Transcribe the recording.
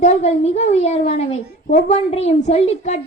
தோள்கள் மிக உயர்வானவை. ஒவ்வொன்றையும் சொல்லிக்.